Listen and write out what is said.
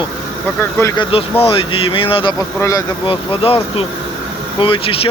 Поки Колька досмалить її, мені треба посправлятися по господарству, повичищати.